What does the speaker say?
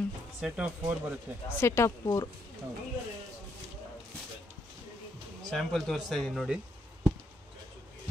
Set of 4 ಬರುತ್ತೆ. Set of 4. ಹೌದು. Sample ತೋರಿಸ್ತಾ ಇದೀನಿ ನೋಡಿ.